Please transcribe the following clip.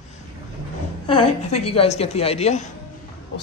All right, I think you guys get the idea. We'll